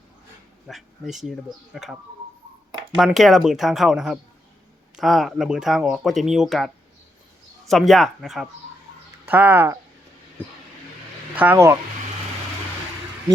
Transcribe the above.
นะไม่ชีระเบิดนะครับ มันแค่ระเบิดทางเข้านะครับ ถ้าระเบิดทางออกก็จะมีโอกาส ซ่อมยากนะครับ ถ้า ทางออก